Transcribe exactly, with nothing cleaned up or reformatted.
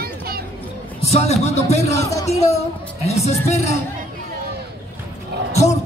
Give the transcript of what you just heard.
Sale jugando Perra. Tiro. Esa es Perra. Corta.